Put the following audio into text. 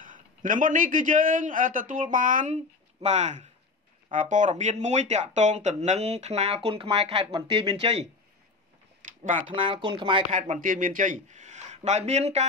នៅមុននេះគឺយើងទទួលបានបាទព័ត៌មានមួយតាក់ទងទៅនឹងថ្នាលគុណខ្មែរខេត្តបន្ទាយមានជ័យ បាទថ្នាលគុណខ្មែរខេត្តបន្ទាយមានជ័យ ដោយមានការ